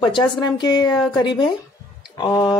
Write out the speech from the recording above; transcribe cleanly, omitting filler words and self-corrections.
50 ग्राम के करीब है। और।